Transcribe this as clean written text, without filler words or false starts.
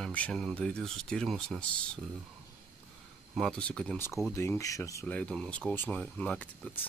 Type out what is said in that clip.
Šiandien daryti visus tyrimus, nes matosi, kad jam skauda inksčią, suleidom nuo skausmo naktį, bet.